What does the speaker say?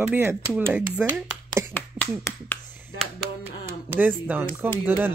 Me had two legs, eh? That done. This done. Come do the